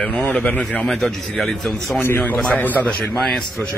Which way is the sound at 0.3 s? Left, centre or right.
Left.